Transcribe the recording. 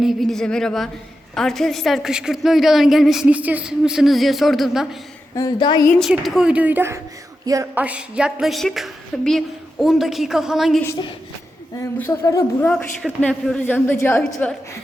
Hepinize merhaba. Arkadaşlar, kışkırtma videolarının gelmesini istiyor musunuz diye sorduğumda daha yeni çektik o videoyu da. Yaklaşık bir 10 dakika falan geçti. Bu sefer de Burak'a kışkırtma yapıyoruz. Yanında Cavit var.